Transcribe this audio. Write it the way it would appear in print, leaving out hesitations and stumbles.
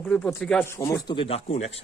পত্রিকার সমস্তকে ডাকুন একসাথে।